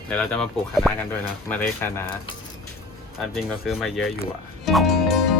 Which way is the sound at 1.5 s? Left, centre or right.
Centre.